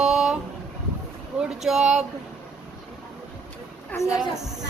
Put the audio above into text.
Good job, સરસ.